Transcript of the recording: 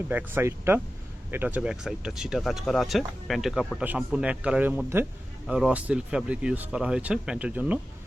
Back সাইডটা, এটা হচ্ছে ব্যাক সাইডটা, ছিটা কাজ করা আছে। প্যান্টের কাপড়টা সম্পূর্ণ এক কালারের মধ্যে, raw silk fabric use করা হয়েছে প্যান্টের জন্য।